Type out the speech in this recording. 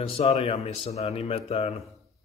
Sarja, missä nämä nimetään.